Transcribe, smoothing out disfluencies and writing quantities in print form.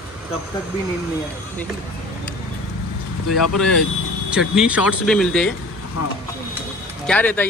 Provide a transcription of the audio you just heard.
तब तक भी नींद नहीं आएगी। तो यहाँ पर चटनी शॉर्ट्स भी मिलते हैं। हाँ। क्या रहता है?